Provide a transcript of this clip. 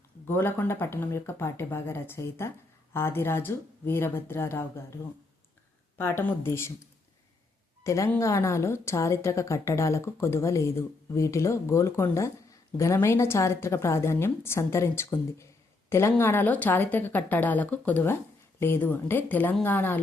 గోలకొండ పట్టణం యొక్క పాఠ్యభాగ రచయిత ఆదిరాజు వీరభద్రరావు గారు. పాఠముద్దేశం: తెలంగాణలో చారిత్రక కట్టడాలకు కొదువ లేదు. వీటిలో గోల్కొండ ఘనమైన చారిత్రక ప్రాధాన్యం సంతరించుకుంది. తెలంగాణలో చారిత్రక కట్టడాలకు కొదువ లేదు అంటే తెలంగాణలో.